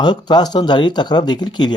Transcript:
त्रास सहन झालेली तक्रार देखील केली.